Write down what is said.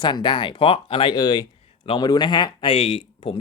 ๆ ได้ เพราะอะไรเอ่ย ลองมาดูนะฮะ ไอผม